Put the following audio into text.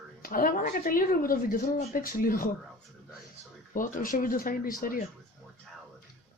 Αλλά μαλάκα, τελειώνουμε το βίντεο, θέλω να παίξω λίγο. Ω, το μισό βίντεο θα είναι ιστορία.